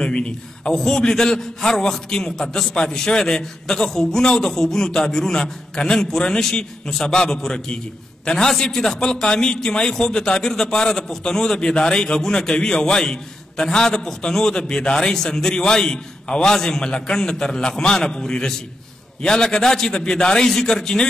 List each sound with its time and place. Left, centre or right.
0.0 s a man's voice: centre